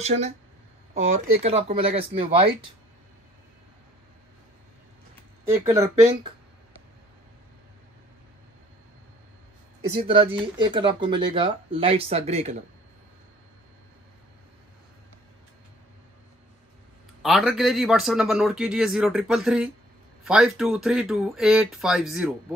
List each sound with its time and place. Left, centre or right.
0.0 s speech: centre
5.5 s speech: centre
10.0 s speech: centre
17.2 s a man's voice: centre